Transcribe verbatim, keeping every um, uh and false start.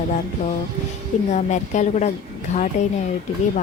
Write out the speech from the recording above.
దాంట్లో. ఇంకా మిరకాయలు కూడా ఘాటైనవి.